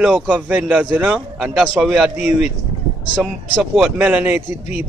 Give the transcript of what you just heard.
Local vendors, you know, and that's what we are dealing with. Some support melanated people.